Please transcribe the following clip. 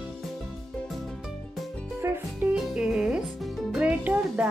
50 is greater